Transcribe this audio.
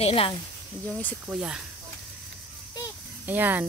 Lang. Yung si Kuya. Ayan.